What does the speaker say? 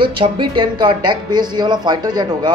जो 26 टन का deck base ये वाला फाइटर जेट होगा।